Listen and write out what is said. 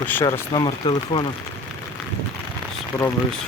Ще раз номер телефону. Спробую.